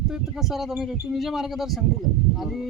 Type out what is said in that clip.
ते कसं राहतं माहिती आहे, तुम्ही जे मार्गदर्शन दिलं आणि.